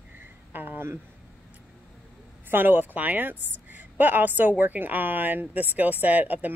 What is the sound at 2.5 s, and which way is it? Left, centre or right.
A woman's voice, right.